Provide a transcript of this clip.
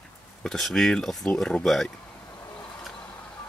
وتشغيل الضوء الرباعي.